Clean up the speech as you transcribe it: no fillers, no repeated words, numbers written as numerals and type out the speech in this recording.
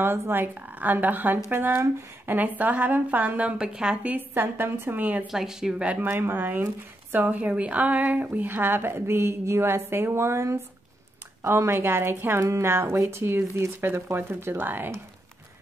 I was like on the hunt for them, and I still haven't found them, but Kathy sent them to me. It's like she read my mind. So here we are. We have the USA ones. Oh my God, I cannot wait to use these for the 4th of July.